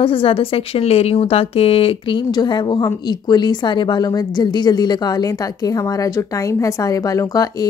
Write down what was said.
थोड़ा सा ज़्यादा सेक्शन ले रही हूँ ताकि क्रीम जो है वो हम इक्वली सारे बालों में जल्दी जल्दी लगा लें, ताकि हमारा जो टाइम है सारे बालों का।